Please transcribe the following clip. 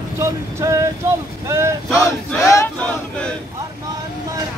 চলছে চলবে, চলছে চলবে। আর নয়।